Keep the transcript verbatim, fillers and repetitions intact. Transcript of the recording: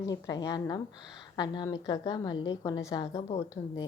నీ ప్రయాణం అనామికగా మళ్ళీ కొనసాగబోతుంది.